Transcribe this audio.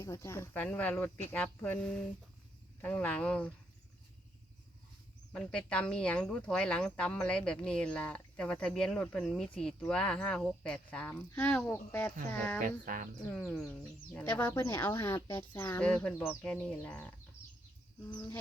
ก็จ้ะ เพิ่นฝันว่ารถปิกอัพเพิ่นทั้งหลัง มันไปตำมีหยังดูถอยหลังตำอะไรแบบนี้ล่ะ แต่ว่าทะเบียนรถเพิ่นมีสี่ตัว5683 5683 5683 อืมนั่นล่ะ แต่ว่าเพิ่นให้เอา583 เออเพิ่นบอกแค่นี้ล่ะ อืมให้